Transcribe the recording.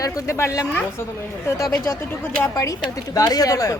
করতে পারলাম না, তো তবে যতটুকু যা পারি ততটুকু শেয়ার।